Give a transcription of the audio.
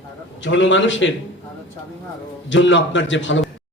জনমানুষের জন্য আপনার যে ভালো।